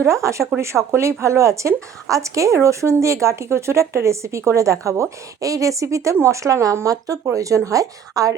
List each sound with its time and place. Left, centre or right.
0.0 s speech: right